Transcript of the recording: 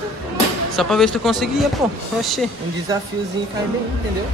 Só pra ver se tu conseguia, pô. Oxi, um desafiozinho cai bem, entendeu?